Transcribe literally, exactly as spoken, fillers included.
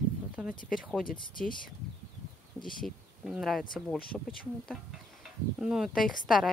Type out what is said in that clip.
Вот она теперь ходит здесь. Здесь ей нравится больше почему-то. Ну, это их старая.